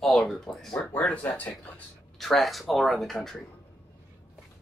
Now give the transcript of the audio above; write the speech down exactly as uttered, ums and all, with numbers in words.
All over the place. Where, where does that take place? Tracks all around the country.